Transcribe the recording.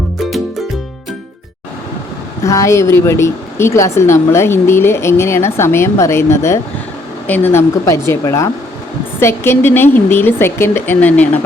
Hi everybody, ഈ ക്ലാസ്സിൽ നമ്മൾ ഹിന്ദിയിൽ എങ്ങനെയാണ് സമയം പറയുന്നത് എന്ന് നമുക്ക് പരിചയപ്പെടാം. സെക്കൻഡിനെ ഹിന്ദിയിൽ സെക്കൻഡ് എന്ന് തന്നെയാണ്.